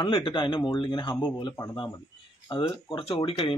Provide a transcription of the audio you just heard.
മണ്ണിട്ടിട്ട് അതിന്റെ മുകളിൽ ഇങ്ങനെ ഹമ്പ് പോലെ പണിതാൽ മതി. അത് കുറച്ച് ഓടിക്കഴിയുമ്പോൾ.